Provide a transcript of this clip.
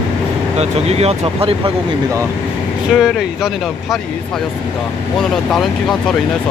네, 전기기관차 8280입니다. 수요일에 이전에는 8224였습니다. 오늘은 다른 기관차로 인해서